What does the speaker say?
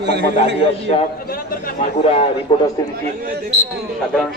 Mohammad Ali Ashraf, Magura reporters ইউনিটির সাধারণ।